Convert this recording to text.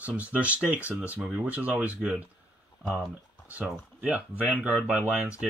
There's stakes in this movie, which is always good. So yeah, Vanguard by Lionsgate.